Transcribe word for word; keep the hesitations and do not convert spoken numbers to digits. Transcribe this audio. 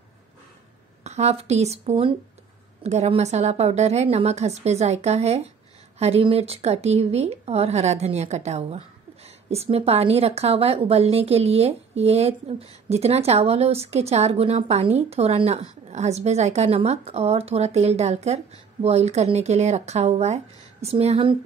Half tea spoon गरम मसाला powder है, नमक हस्बे जायका है, हरी मिर्च कटी हुई और हरा धनिया कटा हुआ। इसमें पानी रखा हुआ है उबलने के लिए। ये जितना चावल हो उसके चार गुना पानी, थोड़ा न हस्बे जायका नमक और थोड़ा तेल डालकर बॉईल करने के लिए रखा हुआ है। इसमें हम।